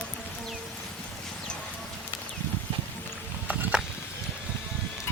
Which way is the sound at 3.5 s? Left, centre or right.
Centre.